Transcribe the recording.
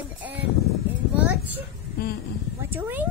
And watch. Watching.